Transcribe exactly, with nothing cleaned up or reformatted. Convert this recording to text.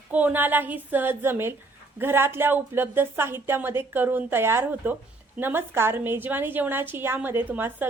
कोणालाही सहज जमेल, घरातल्या उपलब्ध साहित्यामध्ये करून तयार होतो. नमस्कार, मेजवानी जेवणाची यामध्ये तुम्हा.